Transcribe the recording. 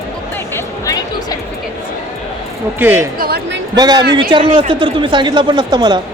Book भेटेल आणि to certificates. Okay. Government. बघा, मी विचारलं नसतं तर तुम्ही सांगितलं पण नसतं मला.